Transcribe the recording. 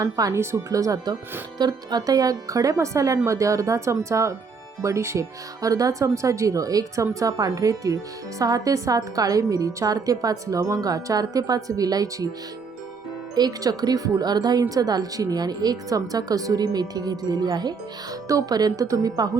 पाणी सुटलं जातं. तर आता या खड्या मसाल्यांमध्ये अर्धा चमचा बडीशेप, अर्धा चमचा जिरं, 1 चमचा पांढरे तीळ, 6 ते 7 काळे मिरी, 4 ते 5 लवंगा, 4 ते 5 विलायची, 1 चक्री फूल, अर्धा इंच दालचिनी आणि 1 चमचा कसुरी मेथी घेतलेली आहे. तोपर्यंत तुम्ही पाहू.